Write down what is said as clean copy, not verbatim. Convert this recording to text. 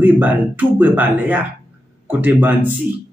Bal tou pre palè a, kote bandi.